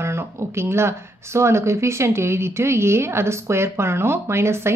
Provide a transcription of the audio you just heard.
பண்ணணும், ஓகேங்களா? ஸோ அந்த கொஎஃபிஷியன்ட் எழுதிட்டு ஏ அதை ஸ்கொயர் பண்ணணும், மைனஸ் சைன்.